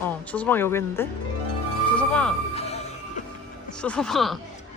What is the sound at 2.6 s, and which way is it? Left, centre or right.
Music, centre.